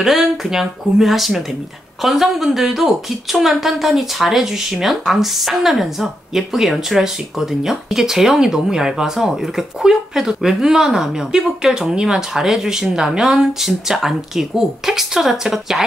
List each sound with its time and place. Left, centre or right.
0.0 s a woman's voice: centre